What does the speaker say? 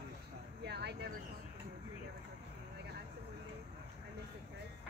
Yeah, I never talked to him. He never talked to me. Like, I asked him one day, I missed a test.